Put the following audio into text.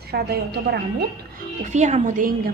الارتفاع ده يعتبر عمود، وفي عمودين.